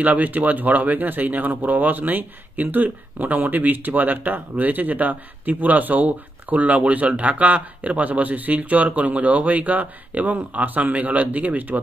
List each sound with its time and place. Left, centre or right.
0.0 s speech: right